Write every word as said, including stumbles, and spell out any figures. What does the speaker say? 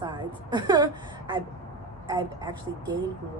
Sides. I've, I've actually gained more.